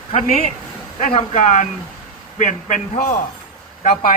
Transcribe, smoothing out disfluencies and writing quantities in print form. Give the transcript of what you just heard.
คันนี้ได้ทำการเปลี่ยนเป็นท่อดาวไป